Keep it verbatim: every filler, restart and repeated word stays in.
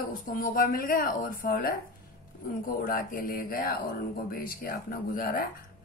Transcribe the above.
उसको मौका मिल गया और फाउलर उनको उड़ा के ले गया और उनको बेच के अपना गुजारा।